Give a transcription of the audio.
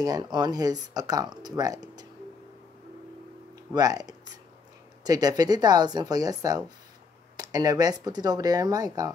On his account, right? Right. Take that 50,000 for yourself, and the rest put it over there in my account.